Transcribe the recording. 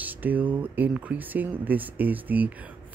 Still increasing. This is the